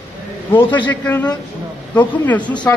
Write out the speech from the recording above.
Voltaj ekranını dokunmuyorsunuz.